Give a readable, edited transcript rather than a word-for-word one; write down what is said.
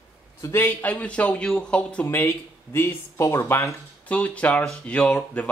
Today I will show you how to make this power bank to charge your device.